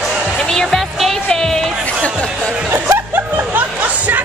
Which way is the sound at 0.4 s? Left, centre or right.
Centre.